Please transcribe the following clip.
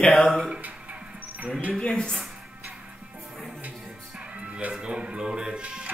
Yeah. Franklin James. Franklin James. Let's go blow that.